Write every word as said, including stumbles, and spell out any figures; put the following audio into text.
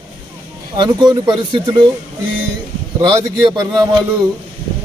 అనుకోని పరిస్థితులు, ఈ రాజకీయ పరిణామాలు.